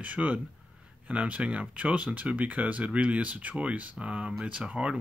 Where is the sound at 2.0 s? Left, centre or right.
Right.